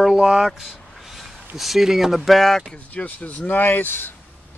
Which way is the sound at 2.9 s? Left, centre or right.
Left.